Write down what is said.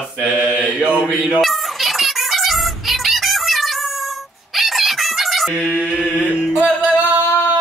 せよびの。おはようございます。